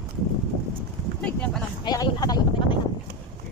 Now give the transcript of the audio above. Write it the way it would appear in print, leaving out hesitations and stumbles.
Kaya ngayon lahat tayo patay-patay na.